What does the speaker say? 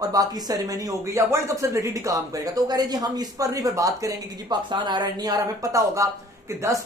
और बाकी सेरेमनी हो गई या वर्ल्ड कप से रिलेटेड ही काम करेगा। तो वो कह रहे हैं जी हम इस पर नहीं फिर बात करेंगे कि जी पाकिस्तान आ रहा है नहीं आ रहा, हमें पता होगा कि 10।